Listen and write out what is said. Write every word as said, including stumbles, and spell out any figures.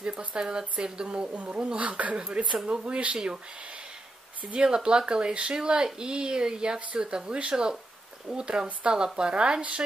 Себе поставила цель, думаю, умру, ну, как говорится, но вышью. Сидела, плакала и шила, и я все это вышила. Утром встала пораньше.